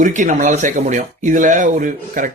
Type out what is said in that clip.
சுருக்கி நம்மளால சேர்க்க முடியும். இதுல ஒரு கரெக்ட்.